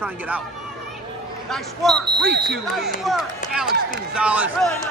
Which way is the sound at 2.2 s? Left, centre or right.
Right.